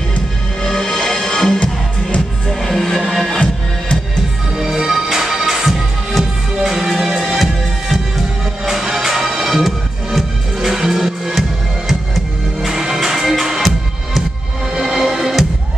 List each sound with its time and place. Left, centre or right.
0.6 s music: centre
1.6 s music: left
2.6 s music: centre
4.6 s music: centre
8.6 s music: centre
12.6 s music: centre